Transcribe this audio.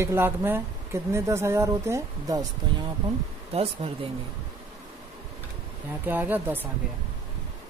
1 लाख में कितने 10,000 होते हैं? 10। तो यहाँ अपन 10 भर देंगे। यहाँ क्या आ गया? 10 आ गया।